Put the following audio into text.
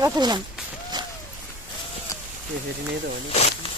छैनन्। त्यसरी नै त हो नि।